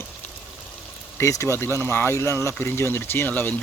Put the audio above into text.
Taste பார்த்துக்கலாம். நம்ம ஆயிலெலாம் நல்லா பிரிஞ்சு வந்துடுச்சு, நல்லா வெந்து.